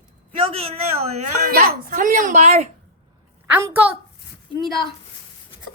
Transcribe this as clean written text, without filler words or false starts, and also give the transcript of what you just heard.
여기 있네요. 삼룡 말 암컷입니다.